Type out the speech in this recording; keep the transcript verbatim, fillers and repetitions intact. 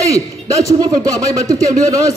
Đã trúng một phần quà may mắn tiếp theo nữa đó là.